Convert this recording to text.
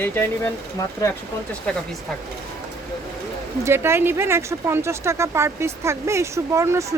এইটাই নেবেন মাত্র 150 টাকা পিস থাকবে। যেটাই নেবেন 150 টাকা পার পিস থাকবে। এই সুবর্ণ।